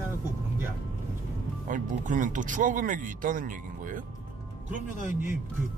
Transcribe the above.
하고 그런 게 아닙니다. 아니 뭐 그러면 또 추가 금액이 있다는 얘기인 거예요? 그럼요, 사장님. 그